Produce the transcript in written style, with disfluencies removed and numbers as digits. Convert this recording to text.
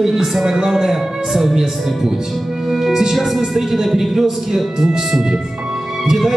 И самое главное, совместный путь. Сейчас вы стоите на перекрестке двух судеб, где